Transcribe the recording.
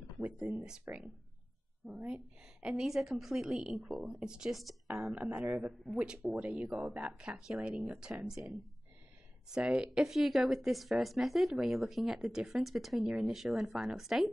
within the spring. All right, and these are completely equal. It's just a matter of which order you go about calculating your terms in. So if you go with this first method where you're looking at the difference between your initial and final state,